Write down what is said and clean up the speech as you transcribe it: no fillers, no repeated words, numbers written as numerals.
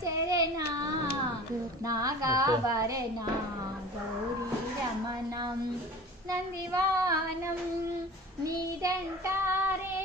చరణ నాగాభరణ గౌరీ రమణం నందివానం నీదంటారే.